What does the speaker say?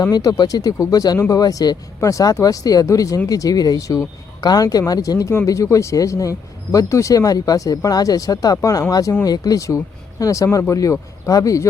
કમી તો પછીથી ખૂબ જ અનુભવાય છે, પણ 7 વર્ષથી અધૂરી જિંદગી જીવી રહી છું, કારણ કે મારી જિંદગીમાં બીજું કોઈ છે જ નહીં. બધું છે મારી પાસે, પણ આજે છતાં પણ આજે હું એકલી છું. અને સમર બોલ્યો, ભાભી, જો.